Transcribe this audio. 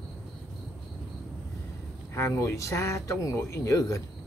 Hà Nội xa trong nỗi nhớ gần.